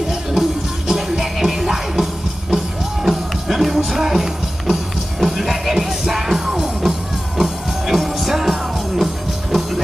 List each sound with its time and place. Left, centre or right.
0.1 s music: centre